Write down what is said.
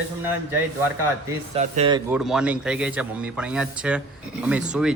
સ્વામિનારાયણ, જય દ્વારકાધીશ સાથે good morning થઈ ગઈ છે. મમ્મી પણ અહીંયા જ છે. મમ્મી સુઈ.